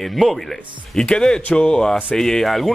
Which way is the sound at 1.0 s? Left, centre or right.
Left.